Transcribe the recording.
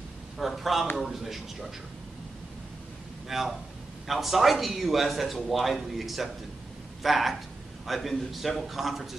are a prominent organizational structure. Now, outside the U.S., that's a widely accepted fact. I've been to several conferences.